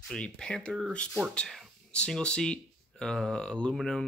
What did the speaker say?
A PantherSport single seat aluminum